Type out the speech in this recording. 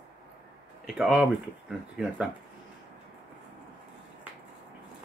Eikä aavistusta siinä, että.